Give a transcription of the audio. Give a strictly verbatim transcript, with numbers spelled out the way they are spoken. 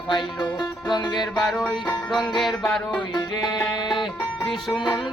Pile রঙ্গের বারোই, রঙ্গের বারোই রে। বিশুমন।